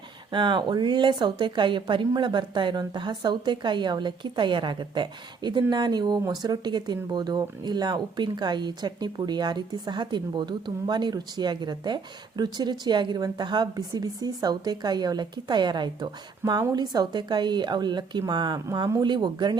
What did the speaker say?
ಒಳ್ಳೆ ಸೌತೆಕಾಯಿಯ ಪರಿಮಳ ಬರ್ತಾ ಇರುವಂತಹ ಸೌತೆಕಾಯಿ ಅವಲಕ್ಕಿ ತಯಾರಾಗುತ್ತೆ. ಇದನ್ನು ನೀವು ಮೊಸರೊಟ್ಟಿಗೆ ತಿನ್ಬೋದು, ಇಲ್ಲ ಉಪ್ಪಿನಕಾಯಿ, ಚಟ್ನಿ ಪುಡಿ ಆ ರೀತಿ ಸಹ ತಿನ್ಬೋದು. ತುಂಬಾ ರುಚಿಯಾಗಿರುತ್ತೆ. ರುಚಿ ರುಚಿಯಾಗಿರುವಂತಹ ಬಿಸಿ ಬಿಸಿ ಸೌತೆಕಾಯಿ ಅವಲಕ್ಕಿ ತಯಾರಾಯಿತು. ಮಾಮೂಲಿ ಸೌತೆಕಾಯಿ ಅವಲಕ್ಕಿ ಮಾಮೂಲಿ ಒಗ್ಗರಣೆ.